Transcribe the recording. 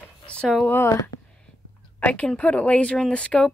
So, I can put a laser in the scope.